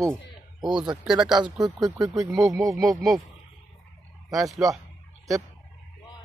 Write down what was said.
Oh, zaqela kasi, quick, quick, quick, quick, move, move, move, move. Nice, lwa. Step.